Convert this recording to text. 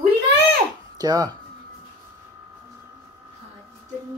भूल गए क्या?